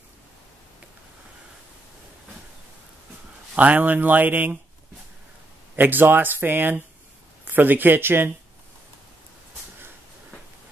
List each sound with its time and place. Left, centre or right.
3.5 s speech: right
5.8 s speech: right